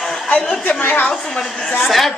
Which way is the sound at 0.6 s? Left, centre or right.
Left.